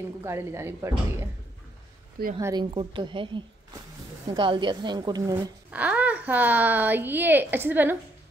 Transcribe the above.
इनको गाड़ी ले जानी पड़ रही है। तो यहाँ रेनकोट तो है ही, निकाल दिया था रेनकोट उन्होंने। आहा, ये अच्छे से पहनो।